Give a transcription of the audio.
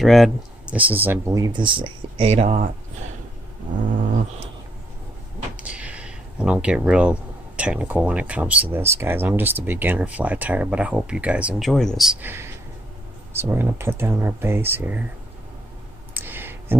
Thread. This is, I believe this is 8/0. I don't get real technical when it comes to this, guys. I'm just a beginner fly tyer, but I hope you guys enjoy this. So we're going to put down our base here. And